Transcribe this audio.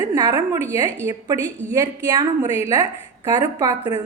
நரமுடியை எப்படி இயற்கையான முறையில் கருப்பாக்குறது.